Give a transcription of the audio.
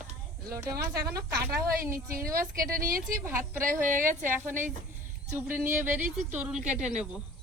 লোটে মাছ এখনো কাটা হয়নি, চিংড়ি মাছ কেটে নিয়েছি, ভাত প্রায় হয়ে গেছে। এখন এই চুপড়ি নিয়ে বেরিয়েছি, তরুল কেটে নেব।